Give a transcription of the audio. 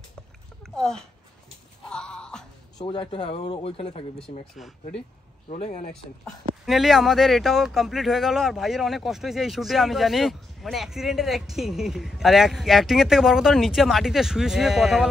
সবুজ একটু, হ্যাঁ, ওইখানে থাকবে বেশি maximum. Ready, rolling and action. Finally আমাদের এটাও কমপ্লিট হয়ে গেল। আর ভাইয়ের অনেক কষ্ট হয়েছে এই শুটে, আমি জানি। মানে অ্যাক্সিডেন্টের অ্যাক্টিং। আর অ্যাক্টিং এর থেকে বড় কথা নিচে মাটিতে শুয়ে শুয়ে কথা বলা।